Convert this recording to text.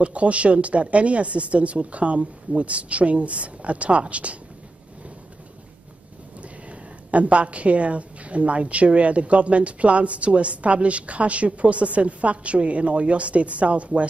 But cautioned that any assistance would come with strings attached. And back here in Nigeria, the government plans to establish cashew processing factory in Oyo State, Southwest.